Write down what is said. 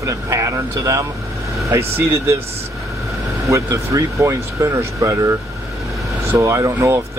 Pattern to them. I seeded this with the 3-point spinner spreader, so I don't know if